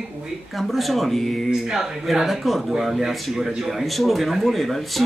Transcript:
Ambrosoli era d'accordo a allearsi con i radicali, solo che non voleva il